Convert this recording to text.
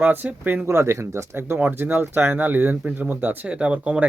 আছে। প্রিন্টগুলো দেখেন জাস্ট, একদম original China linen প্রিন্টের মধ্যে আছে। এটা আবার কোমরে।